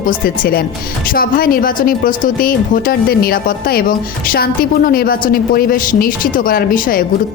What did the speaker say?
উপস্থিত ছিলেন। সভায় নির্বাচনী প্রস্তুতি, ভোটারদের নিরাপত্তা এবং শান্তিপূর্ণ নির্বাচনী পরিবেশ নিশ্চিত করার বিষয়ে গুরুত্ব।